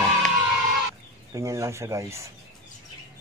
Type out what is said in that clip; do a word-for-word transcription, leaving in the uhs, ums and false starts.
Ganyan lang siya guys.